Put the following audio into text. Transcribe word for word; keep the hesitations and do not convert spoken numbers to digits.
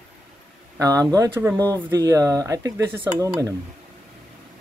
Now I'm going to remove the, uh, I think this is aluminum.